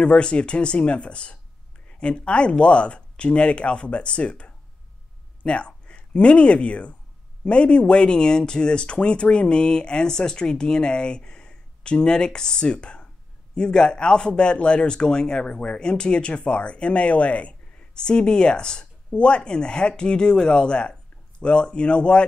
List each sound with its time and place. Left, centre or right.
0.0 s speech: left